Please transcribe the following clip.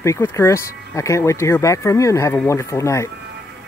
Speak with Chris. I can't wait to hear back from you and have a wonderful night.